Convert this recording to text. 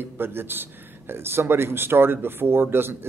But it's somebody who started before